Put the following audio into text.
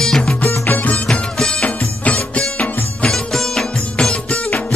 (no speech)